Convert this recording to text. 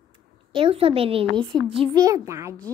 Eu sou a Berenice de verdade.